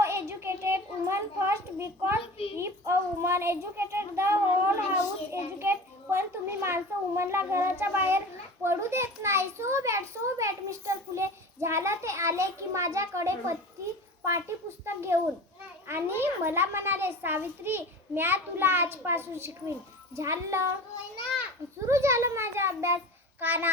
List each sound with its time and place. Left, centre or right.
0.0 s a sound: right
2.6 s a child's voice: right
21.8 s a child's voice: right